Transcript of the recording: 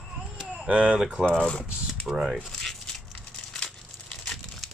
And a Cloud Sprite.